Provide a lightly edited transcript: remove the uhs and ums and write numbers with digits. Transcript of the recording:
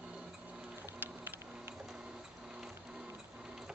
(no speech)